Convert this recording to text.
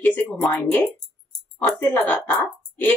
से घुमाएंगे और इसे लगातार 1